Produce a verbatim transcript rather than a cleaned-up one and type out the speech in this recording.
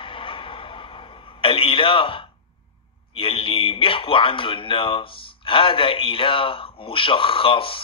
الإله يلي بيحكوا عنه الناس هذا إله مشخص.